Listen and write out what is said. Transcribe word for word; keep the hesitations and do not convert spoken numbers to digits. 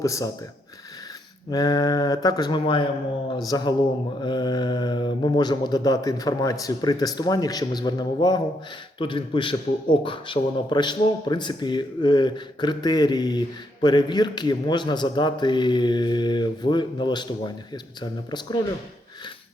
Писати. Е, Також ми маємо загалом, е, ми можемо додати інформацію при тестуванні, якщо ми звернемо увагу. Тут він пише по ок, що воно пройшло. В принципі, е, критерії перевірки можна задати в налаштуваннях. Я спеціально проскролю.